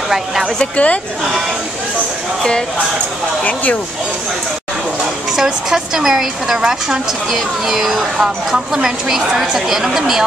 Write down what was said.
Right now. Is it good? Good. Thank you. So it's customary for the restaurant to give you complimentary fruits at the end of the meal.